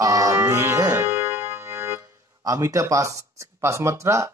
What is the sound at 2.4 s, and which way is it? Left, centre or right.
Speech, right.